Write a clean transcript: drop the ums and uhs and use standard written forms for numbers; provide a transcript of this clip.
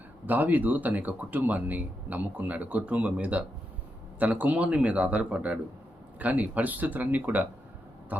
దావీదు తన యొక్క కుటుంబాన్ని నమ్ముకున్నాడు. కుటుంబం మీద, తన కుమారుని మీద ఆధారపడ్డాడు. కానీ పరిస్థితులన్నీ కూడా.